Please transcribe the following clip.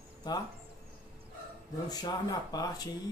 Tá? Deu um charme à parte aí.